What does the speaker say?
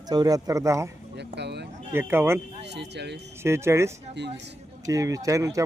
7410. 51. 51. 46. 46. 23. 23. चॅनलच्या.